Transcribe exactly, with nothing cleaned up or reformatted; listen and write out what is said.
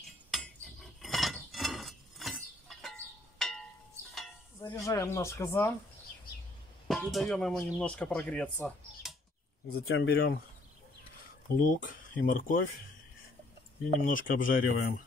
Заряжаем наш казан и даем ему немножко прогреться. Затем берем лук и морковь и немножко обжариваем.